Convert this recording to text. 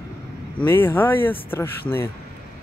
Мигає страшне.